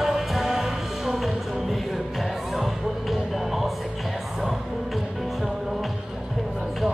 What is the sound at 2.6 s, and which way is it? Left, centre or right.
Music, centre.